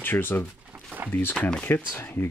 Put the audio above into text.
Features of these kind of kits. You